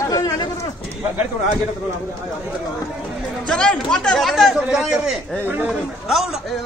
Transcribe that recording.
Charan, water, water. Rahul.